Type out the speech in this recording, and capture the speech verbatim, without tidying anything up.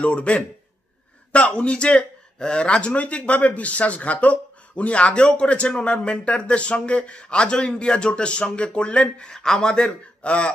লড়বেন। তা উনি যে রাজনৈতিকভাবে বিশ্বাসঘাতক, উনি আগেও করেছেন ওনার মেন্টারদের সঙ্গে, আজও ইন্ডিয়া জোটের সঙ্গে করলেন। আমাদের।